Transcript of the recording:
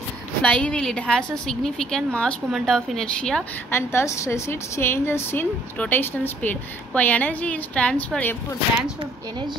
Flywheel, it has a significant mass moment of inertia and thus resists changes in rotational speed. இப்போ energy is transfer, எப்போ transfer energy.